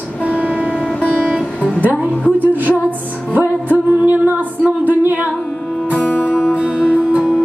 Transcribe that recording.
Дай удержаться в этом ненастном дне.